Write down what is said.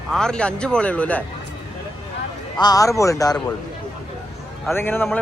ആറില്ല, 5 ബോളേ ഉള്ളൂ അല്ലേ? ആ, 6 ബോളുണ്ട്, 6 ബോളുണ്ട്. അതെങ്ങനെ നമ്മൾ